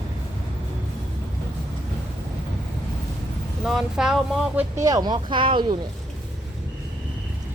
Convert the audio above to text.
นอนเฝ้าหม้อก๋วยเตี๋ยวหม้อข้าวอยู่เนี่ย